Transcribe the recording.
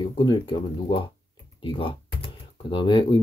이거 끊을게 하면 누가? 네가. 그 다음에.